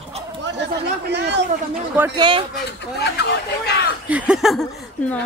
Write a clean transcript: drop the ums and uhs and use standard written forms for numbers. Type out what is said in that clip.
Esa blanca miniatura también. ¿Por qué? No.